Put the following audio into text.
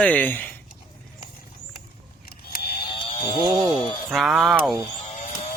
ย โอ้โหคราว